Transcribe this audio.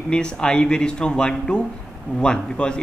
Means I varies from 1 to 1, because